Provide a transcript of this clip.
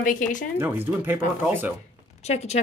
Vacation? No, he's doing paperwork also. Checky, check.